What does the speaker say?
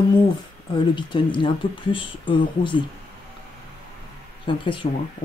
Mauve, le Beaten, il est un peu plus rosé. J'ai l'impression, hein.